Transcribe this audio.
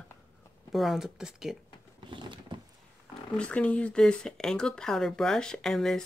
Bronze up the skin. I'm just going to use this angled powder brush and this